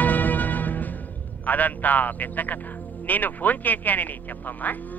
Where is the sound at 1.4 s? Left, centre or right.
Left.